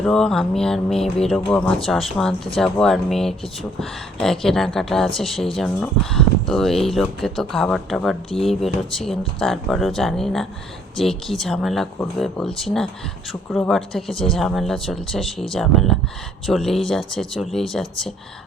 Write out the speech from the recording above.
আমি আর মেয়ে বেরোবো, আমার চশমা আনতে যাব, আর মেয়ের কিছু কেনাকাটা আছে সেই জন্য। তো এই লোককে তো খাবার টাবার দিয়েই বেরোচ্ছি, কিন্তু তারপরেও জানি না যে কী ঝামেলা করবে। বলছি না, শুক্রবার থেকে যে ঝামেলা চলছে সেই ঝামেলা চলেই যাচ্ছে, চলেই যাচ্ছে।